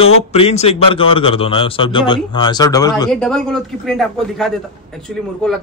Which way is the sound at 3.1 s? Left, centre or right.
Centre.